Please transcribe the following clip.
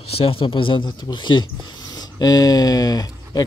Certo, rapaziada? Porque é